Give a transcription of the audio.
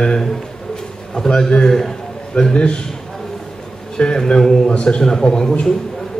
આપણા જે રજનીશ છે એમને હું આ સેશન આપવા માગું છું.